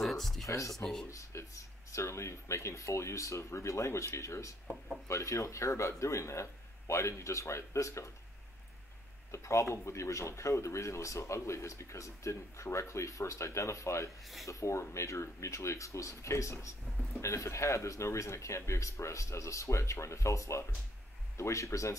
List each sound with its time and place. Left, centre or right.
0.0 s a sound: centre
0.5 s speech: left
9.3 s speech: left